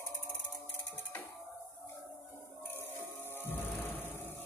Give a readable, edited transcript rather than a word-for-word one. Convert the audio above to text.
(no speech)